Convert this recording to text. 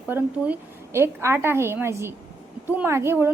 परंतु एक अट आहे माझी. तू मागे वळून.